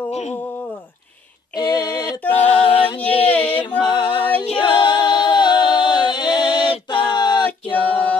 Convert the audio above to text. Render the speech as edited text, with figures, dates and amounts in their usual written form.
Это не моя, это.